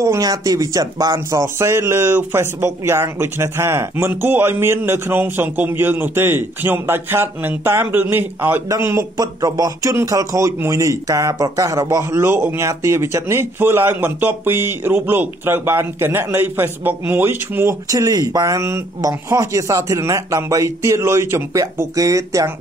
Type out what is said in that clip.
ឧកញ៉ាទៀវិចិត្របានសរសេរលើ Facebook យ៉ាងដូចនេះថា មិនគួរឲ្យមាននៅក្នុងសង្គមយើងនោះទេ ខ្ញុំដាច់ខាតនឹងតាមរឿងនេះឲ្យដឹងមុខពិតរបស់ជនខិលខូចមួយនេះ។ ការប្រកាសរបស់លោកឧកញ៉ាទៀវិចិត្រនេះធ្វើឡើងបន្ទាប់ពីរូបលោកត្រូវបានគណនី Facebook មួយឈ្មោះ Chili បានបង្ហោះជាសាធារណៈដើម្បីទារលុយជំពាក់ពួកគេទាំង